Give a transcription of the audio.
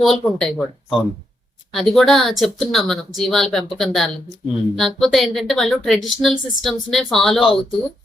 కోలుకుంటాయి కూడా. అవును. అది కూడా చెప్తున్నాం మనం జీవాల పెంపకందారులకి. కాకపోతే ఏంటంటే వాళ్ళు ట్రెడిషనల్ సిస్టమ్స్ నే ఫాలో అవుతూ.